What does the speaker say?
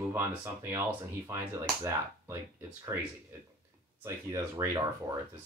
Move on to something else, and he finds it like that. Like, it's crazy. It's like he does radar for it. It's